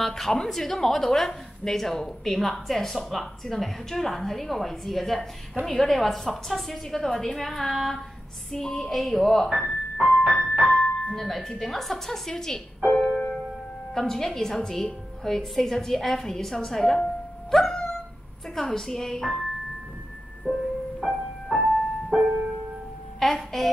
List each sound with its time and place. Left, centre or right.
0.0 s a woman's voice: centre
10.6 s music: left
11.1 s a woman's voice: centre
13.9 s a woman's voice: centre
17.6 s dog: centre
18.5 s a woman's voice: centre
20.5 s a woman's voice: centre
21.0 s music: centre
23.1 s speech: centre